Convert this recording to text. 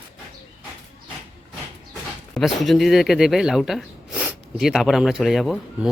এবার সুজন দিদিদেরকে দেবে লাউটা, দিয়ে তারপর আমরা চলে যাব।